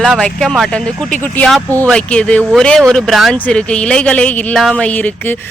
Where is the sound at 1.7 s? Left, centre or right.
Left.